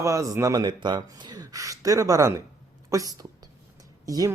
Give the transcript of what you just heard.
Знаменита. Штири барани. Ось тут. Їм.